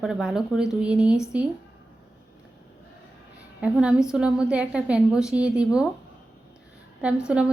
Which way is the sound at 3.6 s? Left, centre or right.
Centre.